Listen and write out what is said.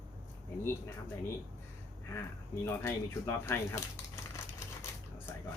ในนี้นะครับในนี้ มีน็อตให้มีชุดน็อตให้นะครับ ใส่ก่อน